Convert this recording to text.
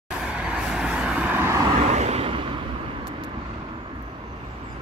(no speech)